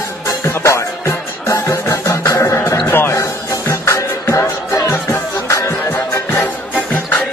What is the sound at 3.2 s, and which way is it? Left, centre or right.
Music, left.